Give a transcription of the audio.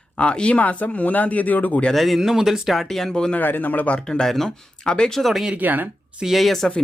ഈ മാസം 3-ാം തീയതിയോടുകൂടി, അതായത് ഇന്ന് മുതൽ സ്റ്റാർട്ട് ചെയ്യാൻ പോകുന്ന കാര്യം നമ്മൾ പറഞ്ഞിട്ടുണ്ടായിരുന്നു. അപേക്ഷ തുടങ്ങിയിരിക്കുകയാണ്. CISF.